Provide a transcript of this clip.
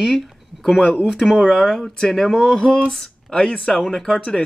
Y como el último raro tenemos, ahí está, una carta de